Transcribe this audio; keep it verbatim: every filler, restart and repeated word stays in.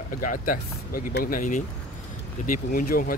Agak atas bagi bangunan ini. Jadi pengunjung.